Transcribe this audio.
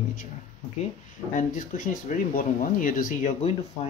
Okay, and this question is very important one. You have to see, you are going to find.